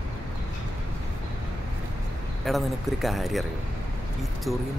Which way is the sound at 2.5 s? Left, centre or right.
Centre.